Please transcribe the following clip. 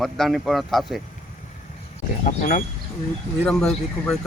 મતદાનની પણ થશે. આપનું નામ? વિરમભાઈ ભીખુભાઈ.